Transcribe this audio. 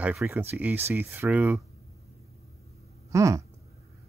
High frequency AC through.